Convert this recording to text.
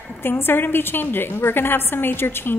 Things are going to be changing. We're going to have some major changes.